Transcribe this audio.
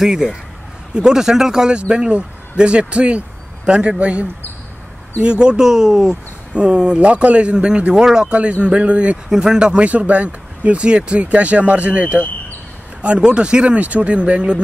Tree there. You go to Central College, Bangalore, there is a tree planted by him. You go to Law College in Bangalore, the World Law College in Bangalore, in front of Mysore Bank, you'll see a tree, Cassia marginata. And go to Serum Institute in Bangalore,